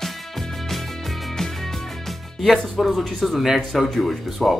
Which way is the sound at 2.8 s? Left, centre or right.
Centre.